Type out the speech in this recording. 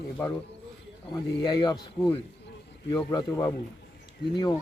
এবারও আমাদের AI of school প্রিয়ব্রতবাবু তিনিও।